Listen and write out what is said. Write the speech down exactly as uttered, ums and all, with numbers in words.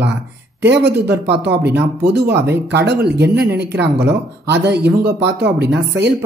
தேவதூதர் பார்த்தோம் அப்படின்னா பொதுவாகவே கடவுள் என்ன நினைக்கிறாங்களோ அதை இவங்க பார்த்தோம் அப்படின்னா செயல்பட.